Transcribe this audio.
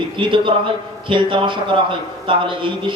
বিকৃত করা হয়, খেলতামাশা করা হয়, তাহলে এই দেশ।